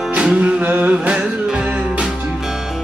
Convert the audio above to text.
True love has left you.